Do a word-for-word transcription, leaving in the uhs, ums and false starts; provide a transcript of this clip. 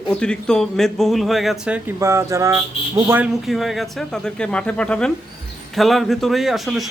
অতিরিক্ত মেদবহুল হয়ে গেছে কিংবা যারা মোবাইলমুখী হয়ে গেছে তাদেরকে মাঠে পাঠাবেন। খেলার ভেতরেই আসলে।